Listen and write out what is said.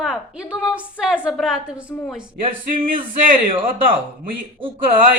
І думав все забрати в змозі. Я всю мізерію отдав, мої.